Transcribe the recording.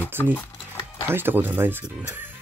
別に大したことはないんですけどね。